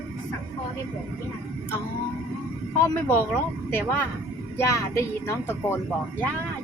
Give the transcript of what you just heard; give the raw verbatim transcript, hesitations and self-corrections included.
สั่งพ่อให้บอกย่า อ๋อ พ่อไม่บอกหรอกแต่ว่าย่าได้ยินน้องตะโกนบอกย่า